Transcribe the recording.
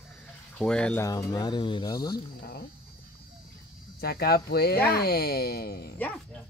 Fue la madre, mira, mano. No. Saca pues. Ya. Ya.